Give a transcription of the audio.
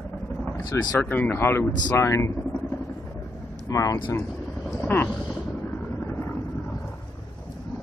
Actually circling the Hollywood sign mountain.